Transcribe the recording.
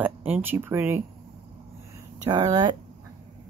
Isn't she pretty? Charlotte.